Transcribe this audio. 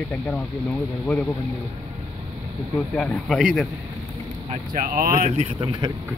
Tanker mafia लोगों के घर, वो देखो बंदे को कुत्ते उत्ते आ रहे हैं भाई इधर। अच्छा और जल्दी ख़त्म कर।